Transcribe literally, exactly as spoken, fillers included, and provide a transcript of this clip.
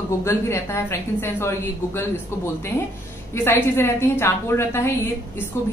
Google भी रहता है, फ्रैंकिनसेंस और ये गूगल इसको बोलते हैं, ये सारी चीजें रहती हैं, चारकोल रहता है, ये इसको भी।